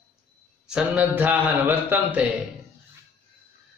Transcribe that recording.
सन्नद्धाः न वर्तन्ते।